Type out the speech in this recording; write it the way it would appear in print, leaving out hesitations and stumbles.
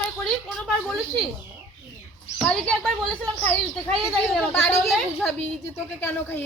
করি কোনোবার বলেছি? বাড়িকে একবার বলেছিলাম খাইয়ে দিতে, খাইয়ে দেয়নি আমাকে। বাড়ি গিয়ে তাহলে? বুঝাবি যে তোকে কেন খাইয়ে।